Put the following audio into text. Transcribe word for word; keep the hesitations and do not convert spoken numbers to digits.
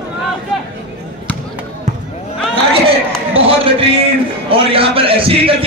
आगे बहुत बेहतरीन और यहाँ पर ऐसी ही गलती।